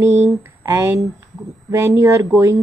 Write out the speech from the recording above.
And when you are going